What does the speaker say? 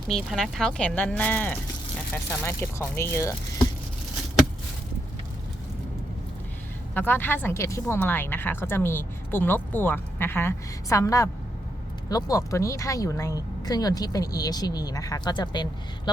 มีพนักเท้าแขนด้านหน้านะคะ สามารถเก็บของได้เยอะ แล้วก็ถ้าสังเกตที่พวงมาลัยนะคะเขาจะมีปุ่มลบบวกนะคะสำหรับ ลบบวกตัวนี้ถ้าอยู่ในเครื่องยนต์ที่เป็น eHEV นะคะ ก็จะเป็น